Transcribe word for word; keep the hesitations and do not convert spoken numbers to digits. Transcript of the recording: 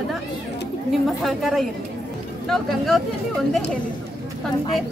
ನಿಮ್ಮ ಸಹಕಾರ ಇರಲಿ. ನಾವು ಗಂಗಾವತಿಯಲ್ಲಿ ಒಂದೇ ಹೇಳಿದ್ದು, ತಂದೆ.